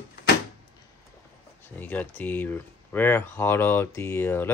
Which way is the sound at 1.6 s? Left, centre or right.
Centre.